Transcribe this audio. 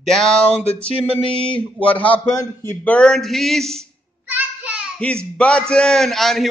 Down the chimney, what happened? He burned his button, and he